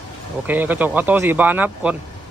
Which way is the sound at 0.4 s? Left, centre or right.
Centre.